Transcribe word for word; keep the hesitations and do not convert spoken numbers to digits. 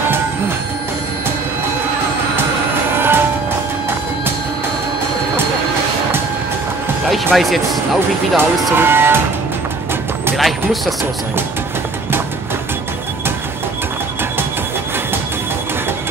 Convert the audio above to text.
Ja, ich weiß, jetzt laufe ich wieder alles zurück. Vielleicht muss das so sein.